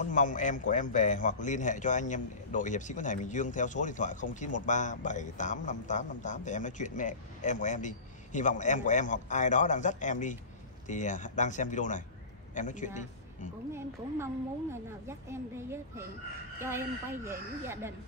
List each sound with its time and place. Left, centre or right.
0.0 s a man's voice: left
13.7 s a woman's voice: centre